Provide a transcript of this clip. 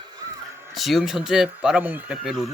지금 현재 빨아먹는 빼빼로는.